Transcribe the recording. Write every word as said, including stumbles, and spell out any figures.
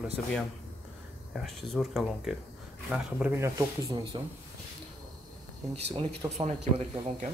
Xohlasa, bu ham yaxshi, zo'r kolonka. Narxi bir million to'qqiz yuz ming so'm. Keyingisi o'n ikki to'qson ikki model kolonka.